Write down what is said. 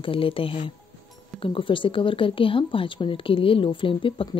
कर लेते हैं। ढक्कन को फिर से कवर करके हम 5 मिनट के लिए लो फ्लेम पे पकने।